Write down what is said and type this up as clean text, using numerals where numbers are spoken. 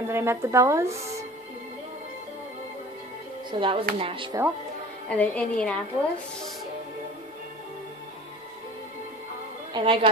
That I met the Bellas. So that was in Nashville. And then Indianapolis. And I got